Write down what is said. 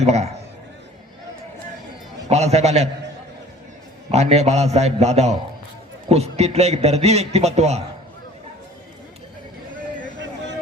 बघा, बाळासाहेब आल्यात. मान्य बाळासाहेब जाधव, कुस्तीतलं एक दर्दी व्यक्तिमत्व.